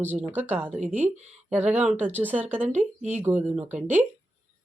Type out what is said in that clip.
నూక కాదు, ఇది ఎర్రగా ఉంటుంది చూసారు కదండి, ఈ గోధుమ నూక అండి.